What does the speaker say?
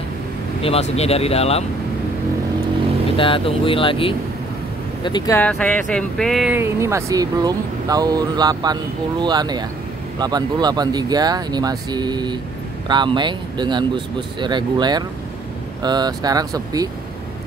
Ini masuknya dari dalam. Kita tungguin lagi. Ketika saya SMP ini masih belum, tahun 80-an ya. 80 83 ini masih ramai dengan bus-bus reguler. Sekarang sepi.